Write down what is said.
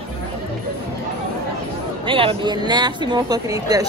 They gotta be a nasty motherfucker to eat that.